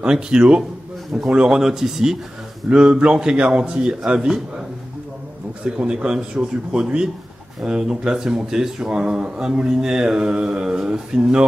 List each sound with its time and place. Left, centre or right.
0.0 s speech: centre
5.6 s speech: centre